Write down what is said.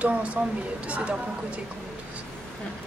Temps ensemble, mais c'est d'un bon côté qu'on est tous.